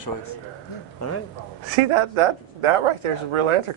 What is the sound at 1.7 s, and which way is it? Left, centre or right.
Speech, right.